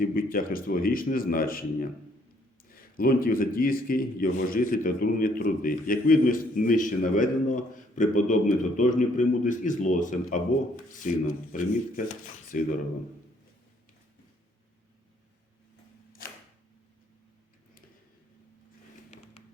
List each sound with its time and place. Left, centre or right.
0.0 s speech: left